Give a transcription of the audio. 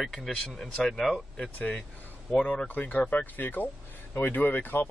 Great condition inside and out. It's a one owner clean Carfax vehicle, and we do have a.